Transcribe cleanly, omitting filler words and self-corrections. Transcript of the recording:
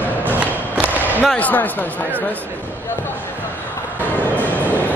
Nice, nice, nice, nice, nice.